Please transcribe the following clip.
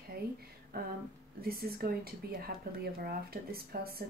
Okay, this is going to be a happily ever after. This person